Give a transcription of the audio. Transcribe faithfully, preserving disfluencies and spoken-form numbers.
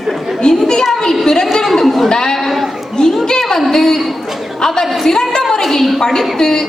இந்தியாவில் பிறந்திருந்தும் கூட இங்கே வந்து அவர் சிறந்த முறையில் படித்து.